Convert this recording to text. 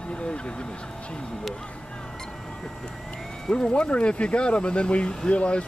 You know, you can give me some cheesy look. We were wondering if you got them, and then we realized.